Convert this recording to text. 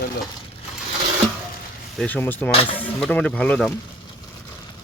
এই সমস্ত মাছ মোটামুটি ভালো দাম।